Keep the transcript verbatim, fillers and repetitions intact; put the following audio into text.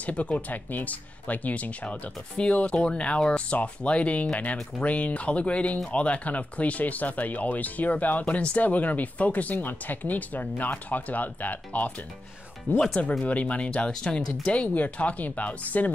Typical techniques like using shallow depth of field, golden hour, soft lighting, dynamic range, color grading, all that kind of cliche stuff that you always hear about. But instead, we're gonna be focusing on techniques that are not talked about that often. What's up, everybody? My name is Alex Chung, and today we are talking about cinematic.